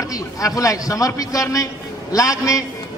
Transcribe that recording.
आफूलाई समर्पित गर्ने लाग्ने।